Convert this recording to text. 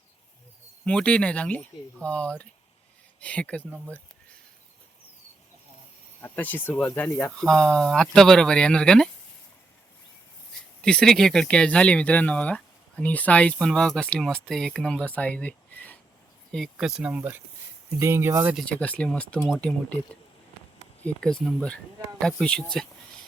मोठी नाही चांगली. अरे, एकच नंबर. आताशी सुरुवात झाली. हा, आत्ता बरोबर येणार का नाही? तिसरी खेकड कॅच झाली मित्रांनो बघा. आणि साईज पण बघा कसली मस्त आहे, एक नंबर साईज आहे, एकच नंबर. डेंगे बघा तिचे कसले मस्त मोठे मोठे आहेत, एकच नंबर. टाक पिशवीत, चल.